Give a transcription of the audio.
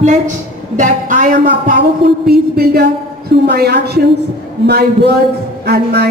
Pledge that I am a powerful peace builder through my actions, my words, and my